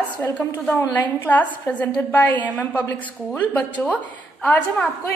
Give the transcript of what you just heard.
Welcome to the online class presented by AMM Public School. बच्चों, आज हम आपको